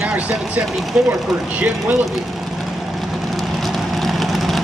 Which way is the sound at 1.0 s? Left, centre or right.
Centre.